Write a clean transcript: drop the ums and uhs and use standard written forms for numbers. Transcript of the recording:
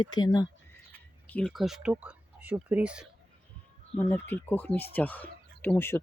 На кілька штук, щоб ріс у мене в кількох місцях, тому що.